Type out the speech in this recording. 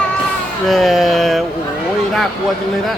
เว้ยโอ้โหน่ากลัวจังเลยนะ